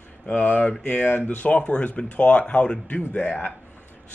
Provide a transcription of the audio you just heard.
And the software has been taught how to do that.